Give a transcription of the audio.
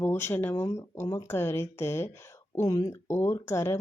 பூஷணமும் உமக்கரித்து, உம் ஓர் கர.